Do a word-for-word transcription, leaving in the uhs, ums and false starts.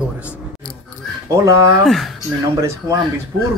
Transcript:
Hola, mi nombre es Juan Bisburgo.